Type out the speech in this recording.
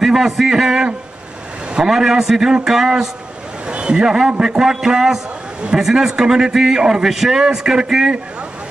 आदिवासी है, हमारे यहाँ शेड्यूल कास्ट, यहाँ backward class, business community और विशेष करके।